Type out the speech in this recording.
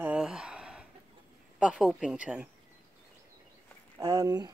Buff Orpington.